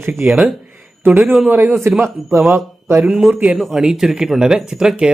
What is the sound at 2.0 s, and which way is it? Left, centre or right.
A man's voice, right.